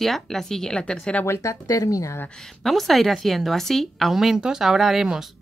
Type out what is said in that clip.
Ya la tercera vuelta terminada. Vamos a ir haciendo así aumentos. Ahora haremos